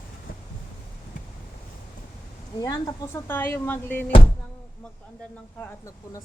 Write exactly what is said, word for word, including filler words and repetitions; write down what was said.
Ayan, tapos na tayo maglinis ng magpaandar ng car at nagpunas.